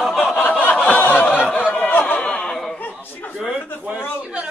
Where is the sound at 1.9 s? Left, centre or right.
Left.